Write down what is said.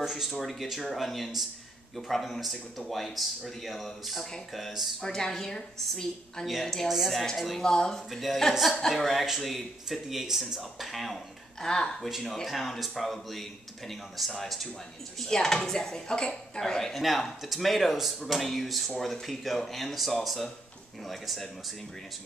Grocery store to get your onions, you'll probably want to stick with the whites or the yellows. Okay. Because Or down here, sweet onion Vidalias, which I love. Vidalias, they were actually 58 cents a pound. Ah. Which, you know, a pound is probably, depending on the size, 2 onions or so. Yeah, exactly. Okay. All right. And now, the tomatoes we're going to use for the pico and the salsa. You know, like I said, most of the ingredients are